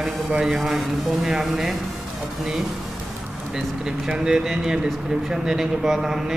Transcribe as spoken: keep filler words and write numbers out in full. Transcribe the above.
के बाद यहाँ इन्फो में हमने अपनी डिस्क्रिप्शन दे देनी है। डिस्क्रिप्शन देने के बाद हमने।